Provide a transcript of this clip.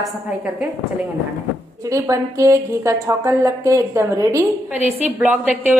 सफाई करके चलेंगे नहाने। खिचड़ी बन के घी का छौंकन लग के एकदम रेडी। पर इसी ब्लॉग देखते हुए।